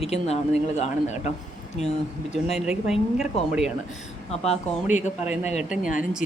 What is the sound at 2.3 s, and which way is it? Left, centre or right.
Speech, centre.